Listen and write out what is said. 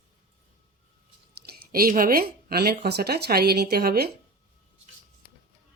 এইভাবে আমের খোসাটা ছাড়িয়ে নিতে হবে।